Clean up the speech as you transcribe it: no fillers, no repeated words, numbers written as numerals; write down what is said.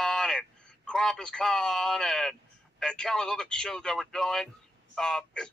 and Krampus Con and countless other shows that we're doing. It's